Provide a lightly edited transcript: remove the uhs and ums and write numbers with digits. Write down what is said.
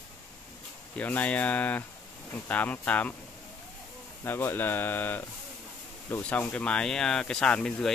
Thì hôm nay 8 tháng 8 đã gọi là đổ xong cái mái, cái sàn bên dưới.